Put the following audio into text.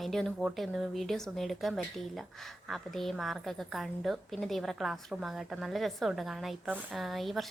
അതിന്റെ ഒന്നും ഫോട്ടോ ഒന്നും വീഡിയോസ് ഒന്നും എടുക്കാൻ പറ്റിയില്ല. അപ്പോൾ ദേ മാർക്കൊക്കെ കണ്ടു. പിന്നെ ദേ ഇവരുടെ ക്ലാസ് റൂമാണ് കേട്ടോ, നല്ല രസമുണ്ട് കാണാൻ. ഇപ്പം ഈ വർഷം.